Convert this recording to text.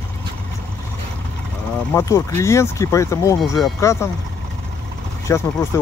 Мотор клиентский, поэтому он уже обкатан. Сейчас мы просто